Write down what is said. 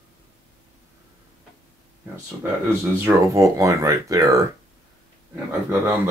Yeah, so that is a 0 volt line right there. And I've got on